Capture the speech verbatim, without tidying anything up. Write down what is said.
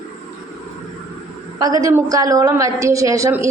പകുതി മുക്കാലോളം വറ്റിയ ശേഷം.